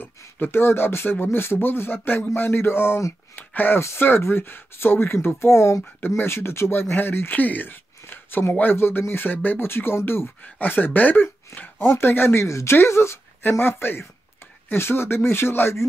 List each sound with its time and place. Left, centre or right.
0.4 s speech: left
3.8 s speech: left
12.4 s speech: left
13.4 s speech: left